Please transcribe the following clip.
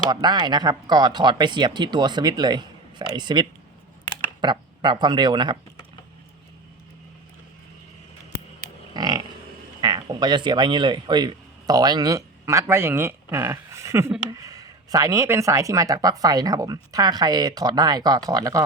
ถอดได้นะครับ ก็ถอดไปเสียบที่ตัวสวิตช์เลย ใส่สวิตช์ ปรับความเร็วนะครับ ผมก็จะเสียบไว้อย่างนี้เลยเอ้ยต่อไว้อย่างนี้ มัดไว้อย่างนี้ สายนี้เป็นสายที่มาจากปลั๊กไฟนะครับผม ถ้าใครถอดได้ก็ถอดแล้วก็